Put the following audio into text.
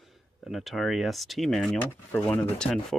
An Atari ST manual for one of the 1040.